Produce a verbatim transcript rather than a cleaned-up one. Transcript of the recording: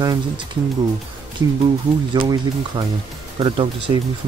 Into King Boo. King Boo Hoo, he's always leaving crying. Got a dog to save me from.